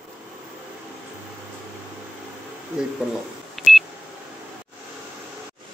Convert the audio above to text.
Wait பண்ணலாம்.